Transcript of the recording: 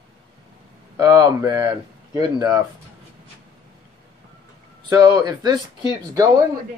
Oh man, good enough. So if this keeps going,